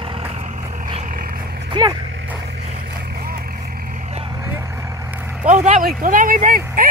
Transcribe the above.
Come on. Go that way. Go that way, Brian.